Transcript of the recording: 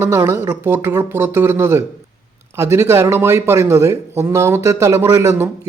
എന്നാണ് റിപ്പോർട്ടുകൾ പുറത്തുവരുന്നത്. അതിന് കാരണമായി പറയുന്നത് ഒന്നാമത്തെ തലമുറയിലൊന്നും.